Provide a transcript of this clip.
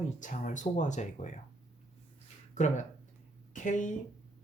이 창을 소거하자 이거예요. 그러면 K.